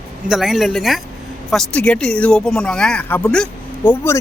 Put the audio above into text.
இந்த லைனில் இல்லைங்க, ஃபஸ்ட்டு கேட்டு இது ஓப்பன் பண்ணுவாங்க அப்படின்னு ஒவ்வொரு.